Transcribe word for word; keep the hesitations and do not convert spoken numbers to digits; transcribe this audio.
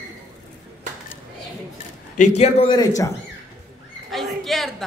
Izquierda o derecha. A izquierda.